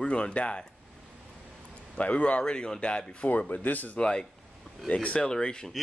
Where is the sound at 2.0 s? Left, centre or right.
Left.